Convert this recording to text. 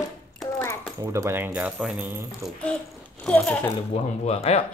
Keluar. Udah banyak yang jatuh ini. Tuh. Sama Sisil buang-buang. Ayo.